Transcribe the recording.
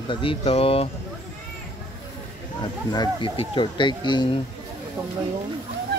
Dito at nagpi-picture taking.